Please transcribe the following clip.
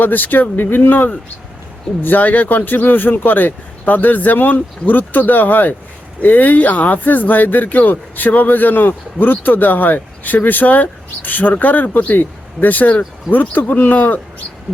বাংলাদেশকে বিভিন্ন জায়গায় কন্ট্রিবিউশন করে, তাদের যেমন গুরুত্ব দেওয়া হয়, এই হাফেজ ভাইদেরকেও সেভাবে যেন গুরুত্ব দেওয়া হয়, সে বিষয়ে সরকারের প্রতি দেশের গুরুত্বপূর্ণ।